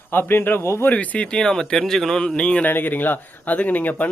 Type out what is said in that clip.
அப்படின்ற ஒவ்வொரு விஷயத்தையும் நாம தெரிஞ்சுக்கணும்னு நீங்க நினைக்கிறீங்களா? அதுக்கு நீங்க பண்ண